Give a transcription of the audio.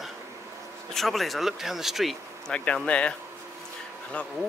The trouble is, I look down the street, like down there, I look,